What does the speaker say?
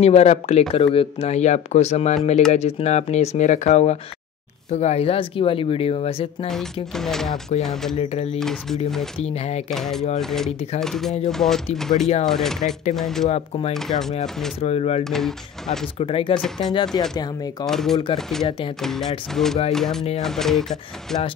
जितनी बार आप क्लिक करोगे उतना ही आपको सामान मिलेगा जितना आपने इसमें रखा होगा। तो गाइस आज की वाली वीडियो में बस इतना ही, क्योंकि मैंने आपको यहाँ पर लिटरली इस वीडियो में 3 हैक है जो ऑलरेडी दिखा चुके हैं, जो बहुत ही बढ़िया और अट्रैक्टिव हैं, जो आपको माइनक्राफ्ट में अपने सर्वाइवल वर्ल्ड में भी आप इसको ट्राई कर सकते हैं। जाते जाते हम एक और गोल करके जाते हैं। तो let's go guys, हमने यहाँ पर एक लास्ट।